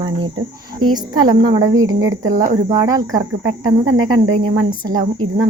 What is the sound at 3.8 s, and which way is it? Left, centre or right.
Speech, right.